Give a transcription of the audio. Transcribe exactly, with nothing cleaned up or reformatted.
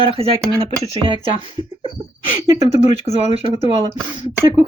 Зараз хазяйки мені напишуть, що я як ця. Як там ту дурочку звали, що готувала всяку.